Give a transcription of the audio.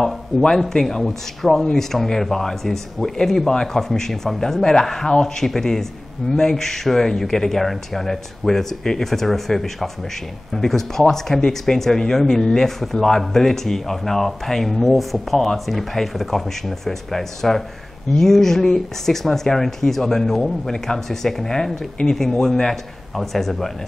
One thing I would strongly, strongly advise is wherever you buy a coffee machine from, doesn't matter how cheap it is, make sure you get a guarantee on it, if it's a refurbished coffee machine, because parts can be expensive and you don't be left with liability of now paying more for parts than you paid for the coffee machine in the first place. So usually 6 months guarantees are the norm when it comes to secondhand. Anything more than that, I would say is a bonus.